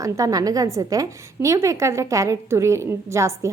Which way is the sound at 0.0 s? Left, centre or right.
Right.